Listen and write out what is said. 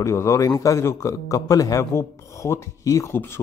होता है। और इनका जो कपल है वो बहुत ही खूबसूरत।